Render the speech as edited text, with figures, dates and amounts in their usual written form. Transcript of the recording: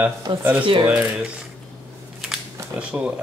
That's cute. That is hilarious. Special.